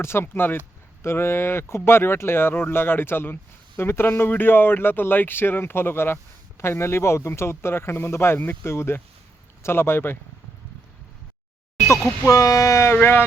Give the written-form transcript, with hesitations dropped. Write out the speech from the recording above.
संपणार आहेत. तर खूप भारी वाटलं या रोडला गाडी चालवून. तर मित्रांनो, व्हिडिओ आवडला तर लाईक, शेअर आणि फॉलो करा. फायनली भाऊ तुमचा उत्तराखंडमध्ये बाहेर निघतोय उद्या. चला, बाय बाय. तो खूप वेळा.